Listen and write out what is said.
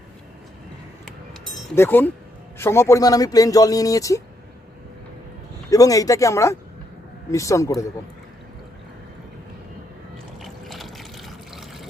দেখুন, সমপরিমাণ আমি প্লেন জল নিয়ে নিয়েছি এবং এইটাকে আমরা মিশ্রণ করে দেব।